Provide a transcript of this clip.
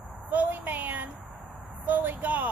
Fully man, fully God.